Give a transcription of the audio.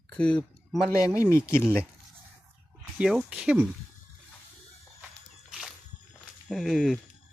คือแมลงไม่มีกินเลย เขียวเข้ม เออ